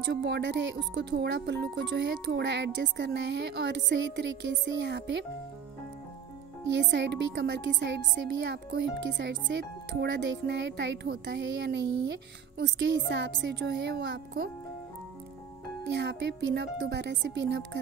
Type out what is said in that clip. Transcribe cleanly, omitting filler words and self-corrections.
जो बॉर्डर है उसको थोड़ा पल्लू को जो है थोड़ा एडजस्ट करना है और सही तरीके से यहाँ पे ये साइड भी, कमर की साइड से भी आपको हिप की साइड से थोड़ा देखना है टाइट होता है या नहीं है, उसके हिसाब से जो है वो आपको यहाँ पे पिनअप दोबारा से पिनअप।